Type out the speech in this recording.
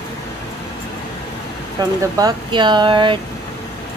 From the backyard.